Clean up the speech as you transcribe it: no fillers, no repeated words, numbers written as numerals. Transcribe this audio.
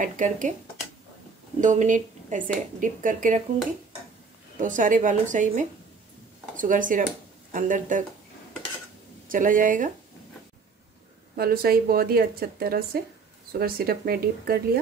Add करके 2 minute ऐसे dip करके रखूँगी तो सारे बालूशाही में शुगर सिरप अंदर तक चला जाएगा। बालूशाही बहुत ही अच्छा तरह से शुगर सिरप में डिप कर लिया।